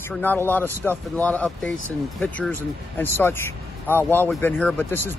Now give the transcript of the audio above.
For not a lot of stuff and a lot of updates and pictures and such while we've been here, but this has